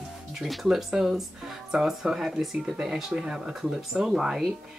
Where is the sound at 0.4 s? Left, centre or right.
Centre.